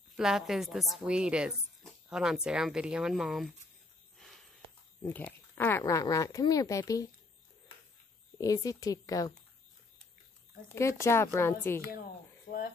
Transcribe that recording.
Fluff is the sweetest. Hold on, Sarah. I'm videoing Mom. Okay. All right, Runt Runt. Come here, baby. Easy, Tico. Good job, Runty.